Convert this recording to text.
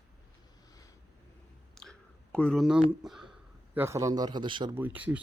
Kuyruğundan yakalandı arkadaşlar bu ikisi.